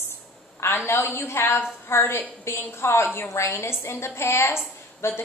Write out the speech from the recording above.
I know you have heard it being called Uranus in the past, but the